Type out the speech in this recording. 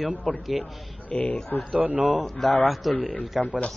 Porque justo no da abasto el campo de la